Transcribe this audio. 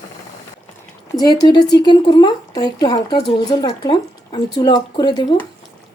যেহেতু এটা চিকেন কুরমা, তাই একটু হালকা ঝোল ঝোল রাখলাম। আমি চুলা অফ করে দেব।